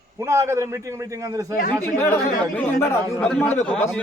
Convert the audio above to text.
ಪುನಃ ಹಾಗಾದ್ರೆ meeting meeting ಅಂದ್ರೆ ಸರ್. ಮೀಟಿಂಗ್ ಬೇಡ ಸರ್, ಮೀಟಿಂಗ್ ಬೇಡ, ನೀವು ಬಂದ್ ಮಾಡಬೇಕು. ಬಸ್.